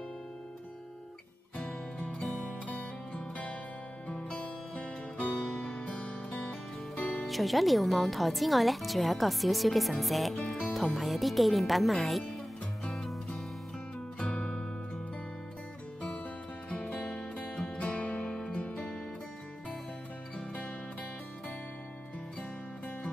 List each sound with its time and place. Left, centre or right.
2.0 s music: left
4.3 s music: left
7.0 s speech: centre
12.8 s music: centre
14.2 s music: left
17.1 s music: left